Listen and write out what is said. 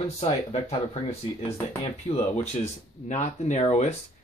Site of ectopic pregnancy is the ampulla, which is not the narrowest.